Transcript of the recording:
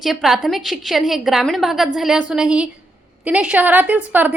प्राथमिक शिक्षण हे ग्रामीण भागात झाले असूनही तिने शहरातील स्पर्धेत.